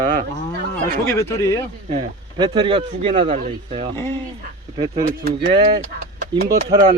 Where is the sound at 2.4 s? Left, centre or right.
Centre.